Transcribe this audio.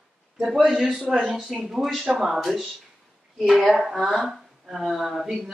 Depois disso, a gente tem duas camadas, que é a Vigna.